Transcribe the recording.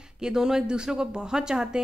ये दोनों एक दूसरे को बहुत चाहते हैं।